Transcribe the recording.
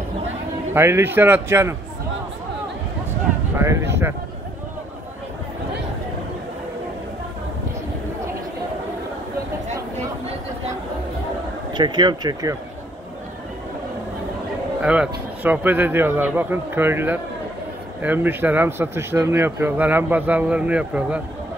Hayırlı işler Hatice Hanım. Hayırlı işler. Çekiyorum, çekiyorum. Evet, sohbet ediyorlar. Bakın köylüler emmişler, hem satışlarını yapıyorlar hem pazarlarını yapıyorlar.